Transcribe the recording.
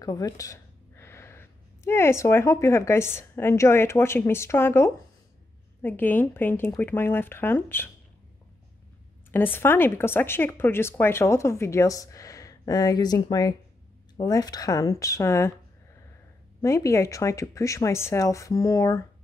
Of it. Yeah, so I hope you have guys enjoyed watching me struggle. Again, painting with my left hand. And it's funny because actually I produce quite a lot of videos using my left hand. Maybe I try to push myself more.